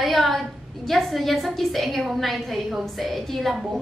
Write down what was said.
Danh sách chia sẻ ngày hôm nay thì Hường sẽ chia làm 4.